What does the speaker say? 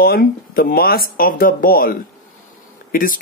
On the mass of the ball. It is